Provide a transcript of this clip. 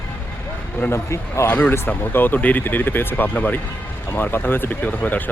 ওনার নাম কি? আমিরুল ইসলাম। ও তো ডেরিতে পেয়েছে পাবনা বাড়ি। আমার কথা হয়েছে ব্যক্তিগতভাবে তার সাথে।